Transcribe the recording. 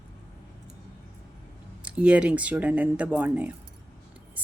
Ear rings చూడండి ఎంత బాగున్నాయో.